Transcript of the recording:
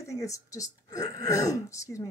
I think it's just, excuse me.